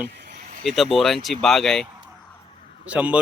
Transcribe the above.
इथं बोरांची बाग आहे. 100.